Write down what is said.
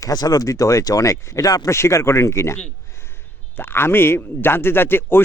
খেসারত দিতে হয়েছে অনেক, এটা আপনি স্বীকার করেন কিনা? তা আমি জানতে চাচ্ছি ওই।